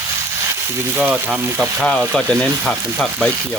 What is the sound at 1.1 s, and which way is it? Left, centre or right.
Speech, centre.